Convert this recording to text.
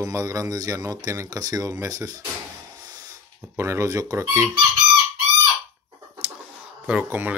Los más grandes ya no, tienen casi 2 meses. Voy a ponerlos yo creo aquí. Pero como